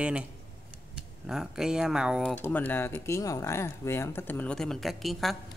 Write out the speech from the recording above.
Này. Đó, cái màu của mình là cái kiến màu tái, về không thích thì mình có thể mình cắt kiến khác.